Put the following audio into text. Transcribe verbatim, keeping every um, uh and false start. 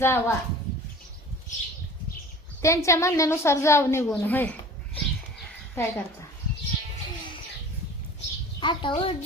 जावा त्यांच्या म्हणण्यानुसार जाऊ निघून. होय, काय करता? आता.